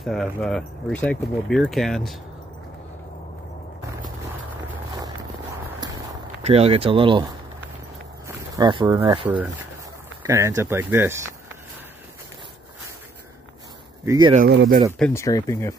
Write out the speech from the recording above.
Of recyclable beer cans. Trail gets a little rougher and rougher and kind of ends up like this. You get a little bit of pinstriping if